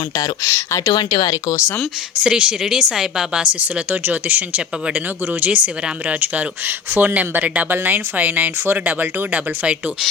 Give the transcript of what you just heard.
ఉంటారు. అటువంటి వారి కోసం శ్రీ షిరిడి సాయిబాబా ఆశీస్సులతో జ్యోతిష్యం చెప్పబడును. గురూజీ శివరామరాజు గారు. Phone number 9959422552.